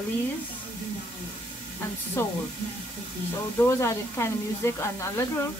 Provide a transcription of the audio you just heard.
And soul. So those are the kind of music, and a little.